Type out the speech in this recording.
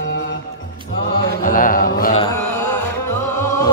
Alah.